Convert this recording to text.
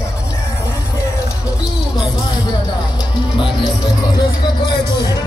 Badness Record.